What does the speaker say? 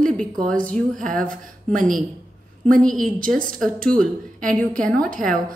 Because you have money. Money is just a tool and you cannot have.